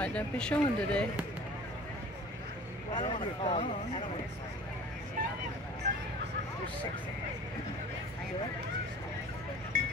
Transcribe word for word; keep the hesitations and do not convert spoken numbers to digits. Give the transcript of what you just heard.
Might not be showing today. I don't want to call you. I don't want to. There's six of us.